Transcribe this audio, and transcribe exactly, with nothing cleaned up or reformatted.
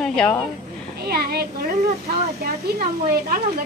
Hiểu. Ấy à, có lúc lúc thôi, chào tí nào mười đó là.